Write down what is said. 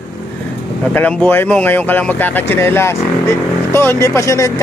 Matalang buhay mo, ngayon ka lang magkakatsinelas. Ito, hindi pa siya.